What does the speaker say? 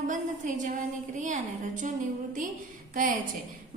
બંધ થઈ જવાની ક્રિયાને રજોનિવૃત્તિ કહે છે.